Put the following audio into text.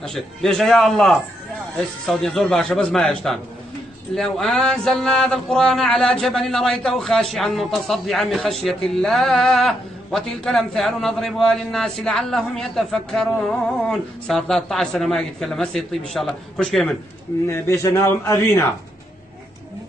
بێژە یا الله. الصوت زۆر باشە بەس مایشتان. لو أنزلنا هذا القرآن على جبل لرأيته خاشعا متصدعا من خشية الله وتلك الأمثال نضربها للناس لعلهم يتفكرون. صار 13 سنة ما يتكلم، هسه يطيب إن شاء الله. خوش كيمن بێژە ناوم ئەڤینە.